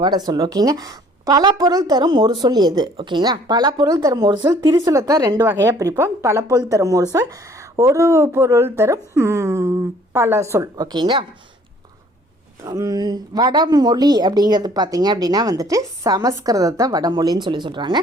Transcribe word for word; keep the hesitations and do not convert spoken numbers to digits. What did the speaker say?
வட சொல். ஓகேங்க. பல பொருள் தரும் ஒரு சொல் எது? ஓகேங்களா? பல பொருள் தரும் ஒரு சொல். திரிசொலத்தை ரெண்டு வகையாக பிரிப்போம். பல பொருள் தரும் ஒரு சொல், ஒரு பொருள் தரும் பல சொல். ஓகேங்களா? வடமொழி அப்படிங்கிறது பார்த்தீங்க அப்படின்னா வந்துட்டு சமஸ்கிருதத்தை வடமொழின்னு சொல்லி சொல்கிறாங்க.